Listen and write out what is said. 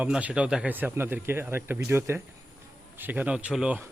না সেটাও দেখাইছি আপনাদেরকে আর একটা ভিডিওতে। সেখানে হচ্ছে হলো।